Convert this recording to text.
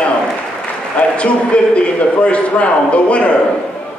At 2:50 in the first round, the winner.